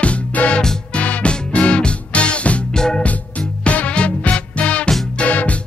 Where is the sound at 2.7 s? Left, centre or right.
Centre.